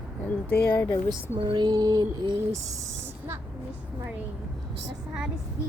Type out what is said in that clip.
And there, the West Marine is It's not Miss Marine. That's Hades.